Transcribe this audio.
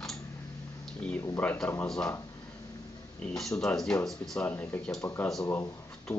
и убрать тормоза. И сюда сделать специальный, как я показывал, втулку.